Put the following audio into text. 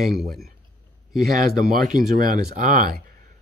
Penguin. He has the markings around his eye.